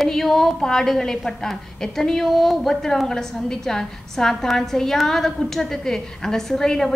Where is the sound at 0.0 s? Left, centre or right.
Centre.